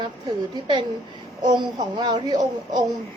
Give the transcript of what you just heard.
นับถือที่เป็นองค์ของเราที่องค์